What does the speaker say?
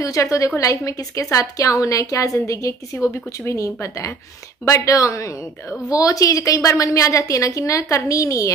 Future तो देखो life में किसके साथ क्या होना है, क्या ज़िंदगी है, किसी को भी कुछ भी नहीं पता है। बट वो चीज़ कई बार मन में आ जाती है ना कि ना करनी ही नहीं है।